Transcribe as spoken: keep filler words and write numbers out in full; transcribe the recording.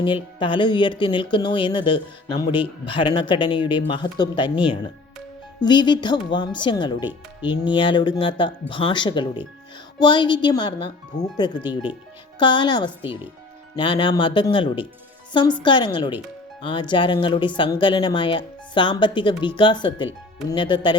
മുന്നിൽ തല ഉയർത്തി നിൽക്കുന്നു എന്നത് നമ്മുടെ ഭരണഘടനയുടെ മഹത്വം തന്നെയാണ്. വിവിധ വംശങ്ങളുടെ, എണ്ണിയാലൊടുങ്ങാത്ത ഭാഷകളുടെ, വൈവിധ്യമാർന്ന ഭൂപ്രകൃതിയുടെ, കാലാവസ്ഥയുടെ, നാനാ മതങ്ങളുടെ, സംസ്കാരങ്ങളുടെ, ആചാരങ്ങളുടെ സങ്കലനമായ സാമ്പത്തിക വികാസത്തിൽ ഉന്നത തല.